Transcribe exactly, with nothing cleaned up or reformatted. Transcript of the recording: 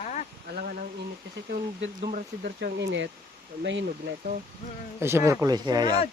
Alangan ng init kasi kung dumaretso-diretso ang init, mahinog na ito. Ay, sa Merkules kaya yan.